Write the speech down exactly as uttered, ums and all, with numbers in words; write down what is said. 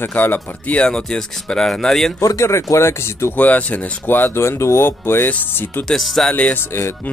Acaba la partida, no tienes que esperar a nadie, porque recuerda que si tú juegas en squad o en dúo, pues si tú te sales eh,